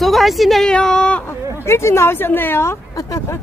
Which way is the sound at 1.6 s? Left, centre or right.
Left.